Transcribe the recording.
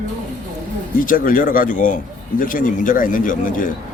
이 잭을 열어 가지고 인젝션이 문제가 있는지 없는지.